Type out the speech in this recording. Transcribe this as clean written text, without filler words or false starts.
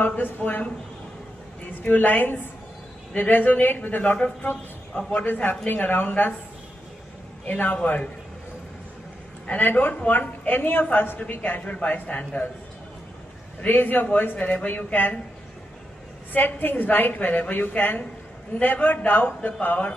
About this poem, these few lines, they resonate with a lot of truth of what is happening around us in our world. And I don't want any of us to be casual bystanders. Raise your voice wherever you can. Set things right wherever you can. Never doubt the power.